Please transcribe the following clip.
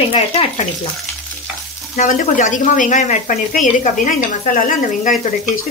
வெங்காயத்தை ஆட் பண்ணிக்கலாம். நான் வந்து கொஞ்சம் அதிகமாக வெங்காயம் ஆட் பண்ணியிருக்கேன். எதுக்கு அப்படின்னா இந்த மசாலாவில் அந்த வெங்காயத்தோட டேஸ்ட்டு.